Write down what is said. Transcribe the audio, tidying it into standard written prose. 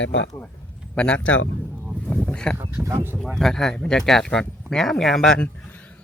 ปะ บรรนักเจ้า ครับ ตามสบาย มาถ่ายบรรยากาศก่อน งามงามบ้าน